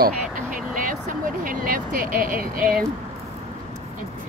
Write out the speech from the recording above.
Somebody had left a